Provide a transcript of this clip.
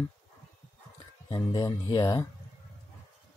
And then here.